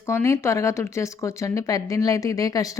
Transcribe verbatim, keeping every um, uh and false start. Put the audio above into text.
కొని త్వరగా తుడిచేసుకోవచ్చు అండి. పెద్ద ఇండ్లు అయితే ఇదే కష్టం.